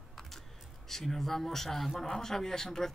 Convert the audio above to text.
Si nos vamos a, bueno, vamos a vías en red.